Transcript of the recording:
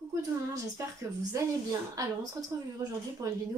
Coucou tout le monde, j'espère que vous allez bien. Alors on se retrouve aujourd'hui pour une vidéo.